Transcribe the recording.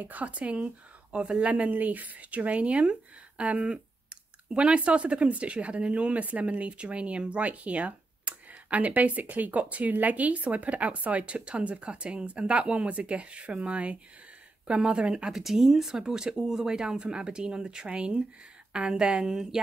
Cutting of a lemon leaf geranium. When I started the Crimson Stitchery, I had an enormous lemon leaf geranium right here, and it basically got too leggy, so I put it outside, took tons of cuttings, and that one was a gift from my grandmother in Aberdeen, so I brought it all the way down from Aberdeen on the train. And then, yeah,